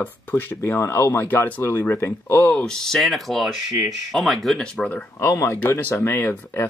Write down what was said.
I've pushed it beyond. Oh my god, it's literally ripping. Oh, Santa Claus shish. Oh my goodness, brother. Oh my goodness, I may have